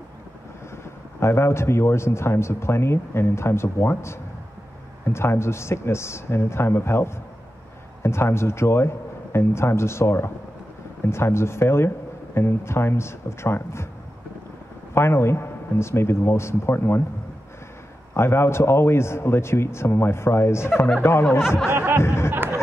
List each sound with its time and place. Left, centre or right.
1.2 s speech: left
15.0 s speech: left
18.1 s speech: left
21.7 s speech: right
22.0 s speech: left
22.3 s a sound: right